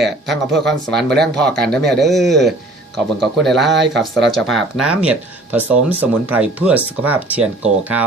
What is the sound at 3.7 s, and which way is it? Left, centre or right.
Speech, right.